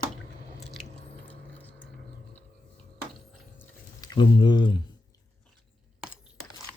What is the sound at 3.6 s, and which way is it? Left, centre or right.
Chewing, centre.